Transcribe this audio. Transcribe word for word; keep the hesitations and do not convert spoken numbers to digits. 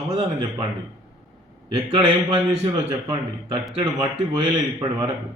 సమాధానం చెప్పండి. ఎక్కడ ఏం పని చేసిండ్రో చెప్పండి. తట్టెడు మట్టి పోయలేదు ఇప్పటి వరకు.